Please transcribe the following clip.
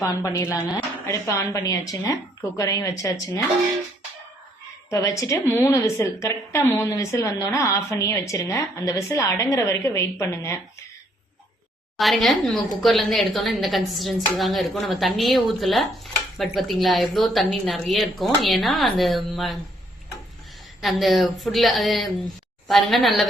On பண்ணிடலாங்க. அடுப்பு on பண்ணியாச்சுங்க. குக்கரையும் வச்சாச்சுங்க. இப்போ வச்சுட்டு 3 விசில், கரெக்டாக 3 விசில் வந்தோன்னா ஆஃப் பண்ணியே வச்சிருங்க. அந்த விசில் அடங்குற வரைக்கும் வெயிட் பண்ணுங்க. பாருங்க, நம்ம குக்கர்லேருந்து எடுத்தோன்னா இந்த கன்சிஸ்டன்சி தாங்க இருக்கும். நம்ம தண்ணியே ஊற்றல, பட் பார்த்தீங்களா எவ்வளோ தண்ணி நிறைய இருக்கும். ஏன்னா அந்த ஃபுட்டில் பாருங்க நல்லா.